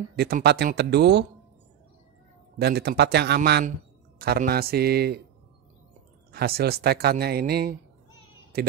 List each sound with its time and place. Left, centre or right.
0.1 s speech: right
2.6 s speech: right
6.3 s speech: right